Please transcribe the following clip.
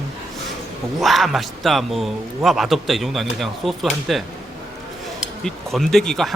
우와 맛있다, 뭐 우와 맛없다 이 정도 아니고 그냥 소스한데 이 건더기가.